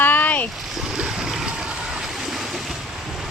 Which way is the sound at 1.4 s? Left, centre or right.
Centre.